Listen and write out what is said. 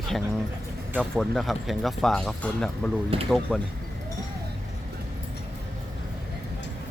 แข่งกับฝนนะครับ แข่งกับฟ้ากับฝนน่ะบ่รู้สิตกบ่นี่